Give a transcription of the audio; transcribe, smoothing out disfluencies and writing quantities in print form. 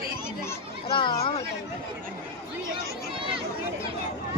ಆರಾಮ.